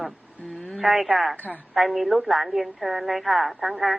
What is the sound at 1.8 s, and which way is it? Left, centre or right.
A woman's voice, centre.